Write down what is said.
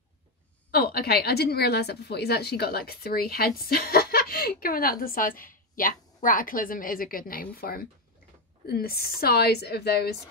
Oh, okay, I didn't realise that before. He's actually got like three heads coming out of the sides. Yeah, Rataclysm is a good name for him. And the size of those